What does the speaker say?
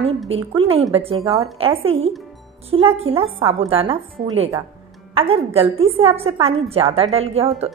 पानी बिल्कुल नहीं बचेगा और ऐसे ही खिला खिला साबूदाना फूलेगा। अगर गलती से आपसे पानी ज़्यादा डल गया हो तो